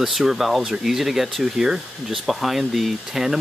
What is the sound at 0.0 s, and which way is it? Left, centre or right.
Speech, centre.